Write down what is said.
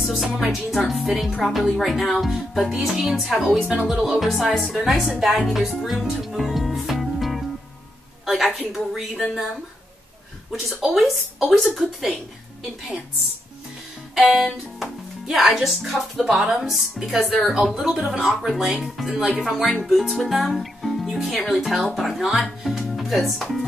So some of my jeans aren't fitting properly right now, but these jeans have always been a little oversized, so they're nice and baggy. There's room to move. Like, I can breathe in them, which is always, always a good thing in pants. And yeah, I just cuffed the bottoms because they're a little bit of an awkward length, and like if I'm wearing boots with them, you can't really tell, but I'm not, because